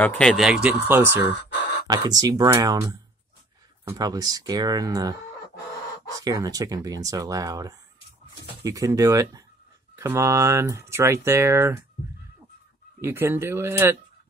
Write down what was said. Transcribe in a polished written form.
Okay, the egg's getting closer. I can see brown. I'm probably scaring the chicken being so loud. You can do it. Come on, it's right there. You can do it.